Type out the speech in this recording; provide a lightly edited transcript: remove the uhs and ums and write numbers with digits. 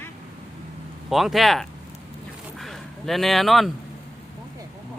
ของแท้ และแน่นอน